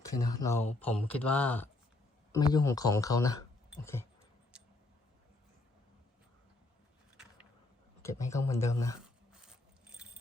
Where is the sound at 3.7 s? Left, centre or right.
Centre.